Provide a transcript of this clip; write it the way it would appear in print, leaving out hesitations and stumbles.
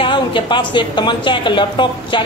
उनके पास से एक तमंचा, एक लैपटॉप, 40।